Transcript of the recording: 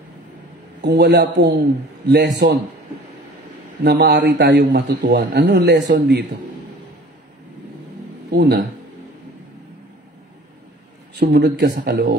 Kung wala pong lesson na maaari tayong matutuhan. Anong lesson dito? Una, sumunod ka sa kalooban.